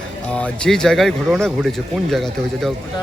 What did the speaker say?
যে জায়গায় ঘটনাটা ঘটেছে, কোন জায়গাতে হয়েছে এটা?